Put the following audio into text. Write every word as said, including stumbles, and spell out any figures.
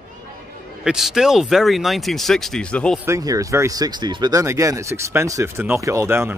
It's still very nineteen sixties. The whole thing here is very sixties, but then again, it's expensive to knock it all down and